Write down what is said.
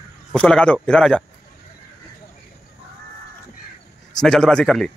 उसको लगा दो, इधर आ जा। इसने जल्दबाजी कर ली।